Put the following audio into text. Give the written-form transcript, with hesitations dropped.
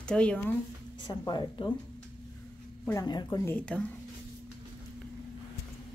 Ito yung isang kwarto. Walang aircon dito.